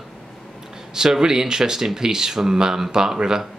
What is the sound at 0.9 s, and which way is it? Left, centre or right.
Speech, right.